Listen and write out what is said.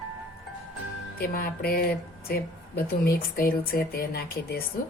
તેમાં આપણે જે બધું મિક્સ કર્યું છે તે નાખી દઈશું.